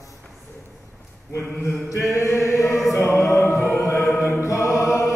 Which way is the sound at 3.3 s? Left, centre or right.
Left.